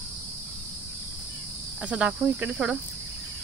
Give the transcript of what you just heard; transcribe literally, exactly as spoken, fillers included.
असं दाखवू इकडे थोडं.